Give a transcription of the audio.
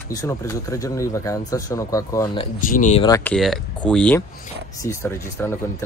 Mi sono preso 3 giorni di vacanza, sono qua con Ginevra che è qui. Sì, sto registrando con il